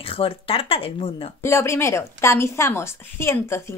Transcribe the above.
Mejor tarta del mundo. Lo primero, tamizamos 150